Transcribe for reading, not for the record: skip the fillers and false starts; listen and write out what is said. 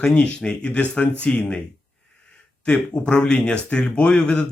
Механічний і дистанційний тип управління стрільбою.